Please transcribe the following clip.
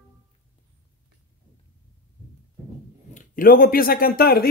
Y luego empieza a cantar.